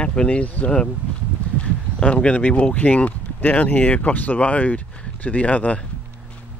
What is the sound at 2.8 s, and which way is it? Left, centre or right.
Speech, left.